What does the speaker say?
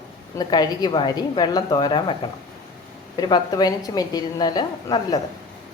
ഒന്ന് കഴുകി വാരി വെള്ളം തോരാൻ വെക്കണം. ഒരു 10-15 മിനിറ്റ് ഇരുന്നാൽ നല്ലത്.